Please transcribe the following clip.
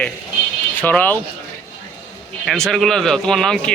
সরাও, অ্যান্সারগুলো দাও। তোমার নাম কি?